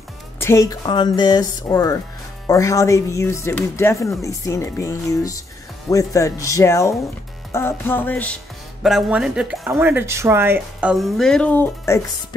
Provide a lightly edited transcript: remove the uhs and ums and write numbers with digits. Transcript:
take on this or how they've used it. We've definitely seen it being used with a gel polish, but I wanted to try a little experiment.